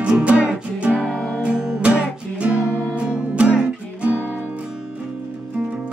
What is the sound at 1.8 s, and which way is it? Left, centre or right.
Music, right.